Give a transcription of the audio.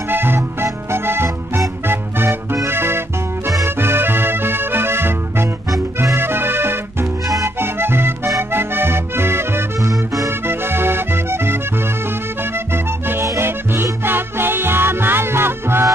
Teresita se llama la.